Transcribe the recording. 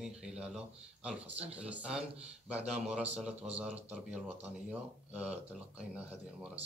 خلال الفصل. الآن بعد مراسلة وزارة التربية الوطنية تلقينا هذه المراسلة.